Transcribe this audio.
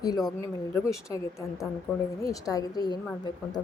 ಈ ವ್ಲಾಗ್ ನಿಮ್ಮೆಲ್ರಿಗೂ ಇಷ್ಟ ಆಗುತ್ತೆ ಅಂತ ಅಂದ್ಕೊಂಡಿದ್ದೀನಿ. ಇಷ್ಟ ಆಗಿದ್ರೆ ಏನು ಮಾಡಬೇಕು ಅಂತ.